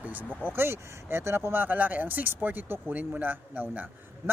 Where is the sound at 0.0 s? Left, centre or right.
Right.